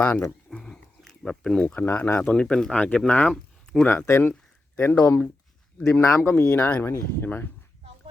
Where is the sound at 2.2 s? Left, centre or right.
Centre.